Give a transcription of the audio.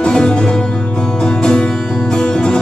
(no speech)